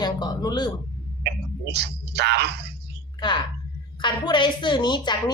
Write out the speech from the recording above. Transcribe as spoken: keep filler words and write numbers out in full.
ยังเกาะหนูลืม สาม ค่ะคันผู้ใดซื้อนี้จาก